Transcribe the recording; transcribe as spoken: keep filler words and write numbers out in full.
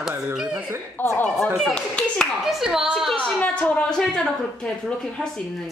약간 여기 여기 탈색? 어, 어, 어, 츠키시마. 츠키시마. 츠키시마처럼 실제로 그렇게 블로킹 할 수 있는.